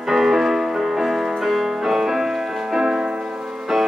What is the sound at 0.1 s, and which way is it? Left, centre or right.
Music, centre.